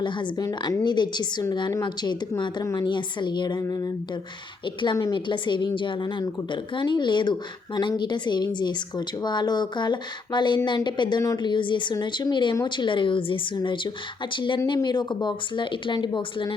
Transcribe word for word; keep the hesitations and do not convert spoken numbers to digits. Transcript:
వాళ్ళ హస్బెండ్ అన్నీ తెచ్చిస్తుండు కానీ మాకు చేతికి మాత్రం మనీ అస్సలు ఇయ్యడు అని అంటారు. ఎట్లా మేము ఎట్లా సేవింగ్ చేయాలని అనుకుంటారు. కానీ లేదు, మనం గిట్ట సేవింగ్స్ చేసుకోవచ్చు. వాళ్ళు ఒకవేళ వాళ్ళు ఏంటంటే పెద్ద నోట్లు యూజ్ చేస్తుండొచ్చు, మీరేమో చిల్లర యూజ్ చేస్తుండొచ్చు. ఆ చిల్లరనే మీరు ఒక బాక్స్లో, ఇట్లాంటి బాక్స్లోనే.